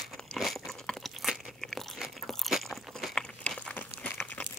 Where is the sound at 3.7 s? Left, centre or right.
Left.